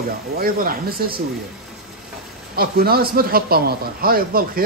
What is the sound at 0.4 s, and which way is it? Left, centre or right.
Speech, right.